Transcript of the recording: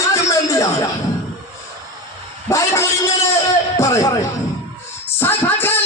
വേണ്ടിയാണ്. ബൈബിൾ ഇങ്ങനെ പറയും, സകല.